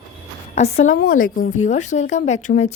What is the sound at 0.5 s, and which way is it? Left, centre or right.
A woman's voice, left.